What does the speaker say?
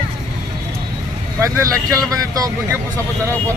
10 లక్షల మందితో ముగింపు సభ జరగబోతుంది.